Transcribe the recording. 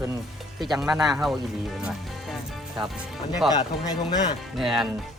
พิ่นคือจังมาหน้าเฮาอีหลีเพิ่นว่า จ้ะ ครับ บรรยากาศทงไฮทงหน้า แม่น